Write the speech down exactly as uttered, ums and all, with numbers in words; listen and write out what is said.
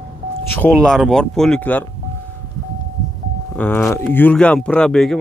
Чехол lari bor, полик lar. Yurgan пробег i.